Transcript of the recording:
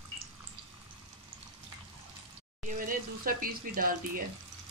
ये मैंने दूसरा पीस भी डाल दिया है।